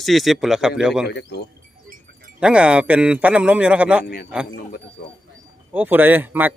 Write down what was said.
40พุ่นละครับเลี้ยวเบิ่ง จักตัว ยังเป็นฟันน้ำนมอยู่เนาะครับเนาะ แม่นๆน้ำนมเบิดทั้งสอง โอ้ผู้ใดมัก